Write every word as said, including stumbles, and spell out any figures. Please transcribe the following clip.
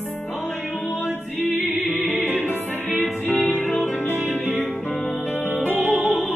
Стою один среди равнины гор.